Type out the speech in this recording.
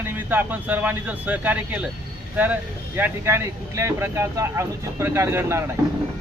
निमित्त आपण सर्वांनी जर सहकार्य केलं तर या ठिकाणी कुठल्याही प्रकारचा अनुचित प्रकार घडणार नाही.